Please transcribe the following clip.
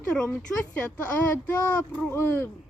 Вчуся та.